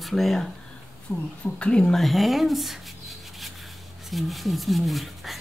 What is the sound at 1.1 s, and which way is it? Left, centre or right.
Speech, left.